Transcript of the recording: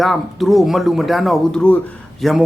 သူတို့မလှူမတန်းတော့ဘူး။သူတို့ရံ